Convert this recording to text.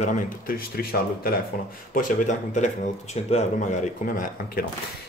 Veramente strisciarlo il telefono. Poi se avete anche un telefono da 800 euro, magari come me, anche no.